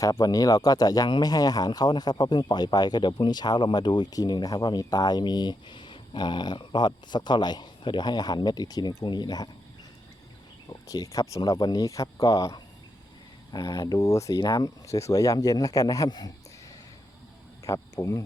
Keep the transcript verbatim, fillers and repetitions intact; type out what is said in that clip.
ครับวันนี้เราก็จะยังไม่ให้อาหารเขานะครับเพราะเพิ่งปล่อยไปก็เดี๋ยวพรุ่งนี้เช้าเรามาดูอีกทีหนึ่งนะครับ ว่ามีตายมี อารอดสักเท่าไหร่ก็เดี๋ยวให้อาหารเม็ดอีกทีหนึ่งพรุ่งนี้นะฮะ โอเคครับสำหรับวันนี้ครับก็ ดูสีน้ำสวยๆยามเย็นแล้วกันนะครับ ครับผม